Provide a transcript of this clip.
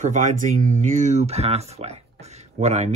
Provides a new pathway. What I